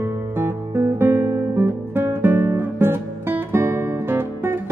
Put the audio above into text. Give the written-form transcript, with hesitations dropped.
(no speech)